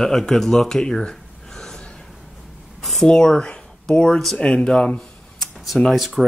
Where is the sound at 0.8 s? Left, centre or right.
Centre.